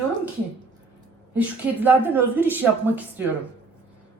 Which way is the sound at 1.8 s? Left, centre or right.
Centre.